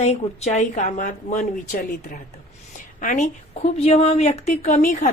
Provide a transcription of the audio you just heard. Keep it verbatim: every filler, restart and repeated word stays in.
नाही कुठच्याही कामात, मन विचलित राहतं. आणि खूप जेव्हा व्यक्ती कमी खातो.